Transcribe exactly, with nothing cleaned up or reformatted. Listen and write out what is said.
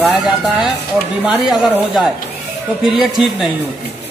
लगाया जाता है और बीमारी अगर हो जाए तो फिर ये ठीक नहीं होती।